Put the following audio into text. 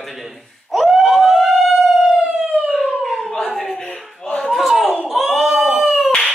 되게. 그만해. 와, 표정.